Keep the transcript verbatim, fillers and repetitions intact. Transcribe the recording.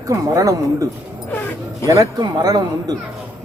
மரணம் உண்டு, எனக்கும் மரணம் உண்டு.